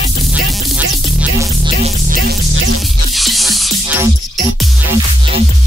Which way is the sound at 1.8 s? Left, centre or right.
Right.